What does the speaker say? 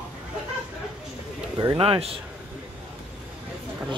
Very nice.